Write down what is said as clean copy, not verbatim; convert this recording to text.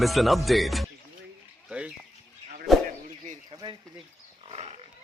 Miss an update. કઈ? આપણે પેલા રોડ પર ખબર છે?